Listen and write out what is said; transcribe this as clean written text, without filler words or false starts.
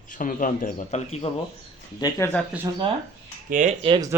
সমীকরণ তৈরি করো। তাহলে কী করবো? ডেকের যাত্রী সংখ্যা কে এক্স।